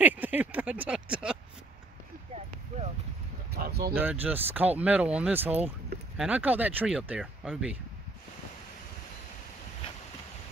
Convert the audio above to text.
Anything productive. I just caught metal on this hole, and I caught that tree up there, OB.